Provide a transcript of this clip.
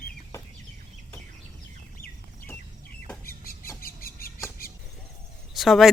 সবাই।